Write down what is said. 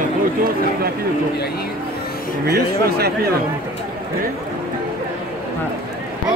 Autour, c'est plus rapide autour. Au milieu, c'est assez rapide. Oui.